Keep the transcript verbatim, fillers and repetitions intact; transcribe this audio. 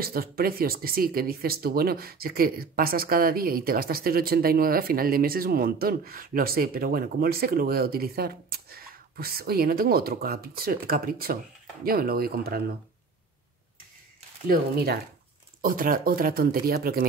Estos precios que sí, que dices tú, bueno, si es que pasas cada día y te gastas cero ochenta y nueve a final de mes es un montón, lo sé, pero bueno, como sé que lo voy a utilizar, pues oye, no tengo otro capricho, capricho, yo me lo voy comprando. Luego, mirad, otra, otra tontería, pero que me